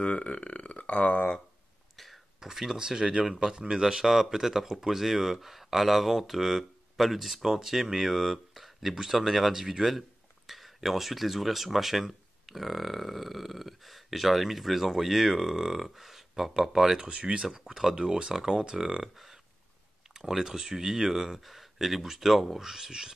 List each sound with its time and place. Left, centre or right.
0.0 s speech: left
2.4 s speech: centre
17.1 s speech: right